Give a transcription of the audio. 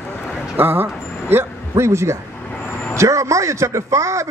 Uh-huh. Yep. Read what you got. Jeremiah chapter 5.